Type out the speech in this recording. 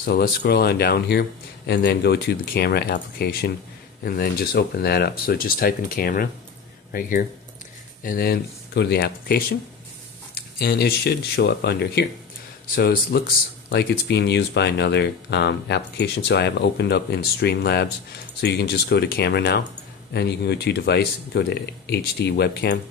So let's scroll on down here and then go to the camera application and then just open that up. So just type in camera right here and then go to the application, and it should show up under here. So it looks like it's being used by another application. So I have opened up in Streamlabs. So you can just go to camera now, and you can go to device, go to HD webcam.